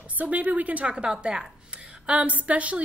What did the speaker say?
So maybe we can talk about that. Especially.